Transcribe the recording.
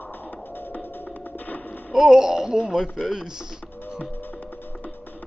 Oh, my face.